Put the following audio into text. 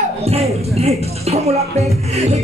Hey, hey, ¿cómo la ves?